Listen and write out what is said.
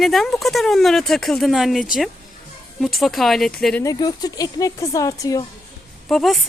Neden bu kadar onlara takıldın anneciğim? Mutfak aletlerine. Göktürk ekmek kızartıyor. Babası.